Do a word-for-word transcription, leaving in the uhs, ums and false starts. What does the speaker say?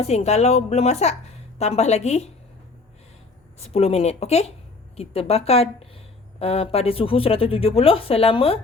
Kalau belum masak, tambah lagi sepuluh minit. Okey? Kita bakar uh, pada suhu seratus tujuh puluh selama.